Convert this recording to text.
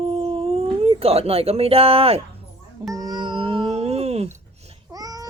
ยกอดหน่อยก็ไม่ได้